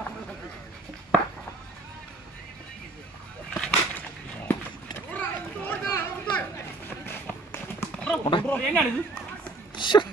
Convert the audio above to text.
പോട്ടെ.